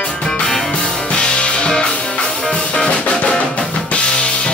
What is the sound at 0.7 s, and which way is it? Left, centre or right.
Music, left.